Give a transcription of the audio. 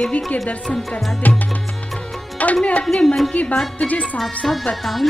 देवी के दर्शन करा दे और मैं अपने मन की बात तुझे साफ साफ बताऊं।